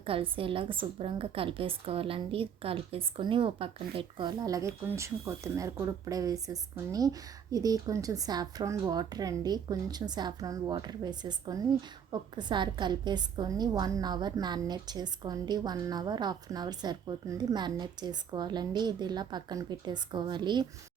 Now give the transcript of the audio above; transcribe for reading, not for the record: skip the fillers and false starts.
కలిసేలాగా శుభ్రంగా కలిపేసుకోవాలండి. కలిపేసుకొని ఓ పక్కన పెట్టుకోవాలి. అలాగే కొంచెం కొత్తిమీర కూడా ఇప్పుడే వేసేసుకుని, ఇది కొంచెం సాఫ్రాన్ వాటర్ అండి, కొంచెం సాఫ్రాన్ వాటర్ వేసేసుకొని ఒక్కసారి కలిపేసుకొని 1 అవర్ మ్యారినేట్ చేసుకోండి. 1 hour half an hour సరిపోతుంది మ్యారినేట్ చేసుకోవాలండి. ఇది ఇలా పక్కన పెట్టేసుకోవాలి.